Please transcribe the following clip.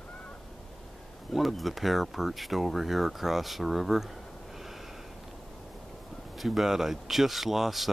One of the pair perched over here across the river. Too bad I just lost